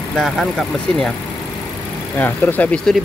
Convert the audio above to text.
Nahan kap mesin ya. Nah, terus habis itu di